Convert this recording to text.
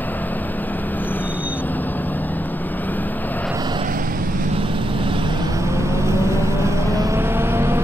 (no speech)